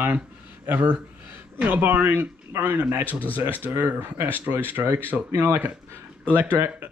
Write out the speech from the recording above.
Ever, you know, barring a natural disaster or asteroid strike. So, you know, like a electric.